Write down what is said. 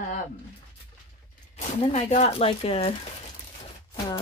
And then I got like a